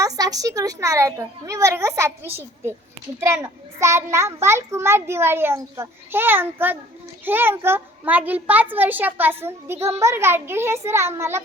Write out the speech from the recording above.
साक्षी कृष्णा राठोड, मी वर्ग सातवी शिकते. मित्रांनो, साधना बालकुमार दिवाळी अंक, हे अंक मागील 5 वर्षापासून दिगंबर गाडगीळ हे सर आम्हाला.